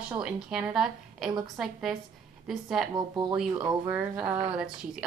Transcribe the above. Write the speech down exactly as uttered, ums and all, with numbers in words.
In Canada, it looks like this. This set will bowl you over. Oh, that's cheesy.